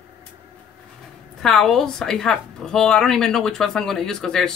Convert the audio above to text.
Towels. I have whole, I don't even know which ones I'm going to use because there's